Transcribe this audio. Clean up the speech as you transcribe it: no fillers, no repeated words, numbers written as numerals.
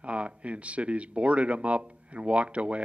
in cities, boarded them up, and walked away.